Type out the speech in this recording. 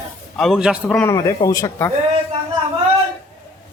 आवक जास्त प्रमाणामध्ये पाहू शकता.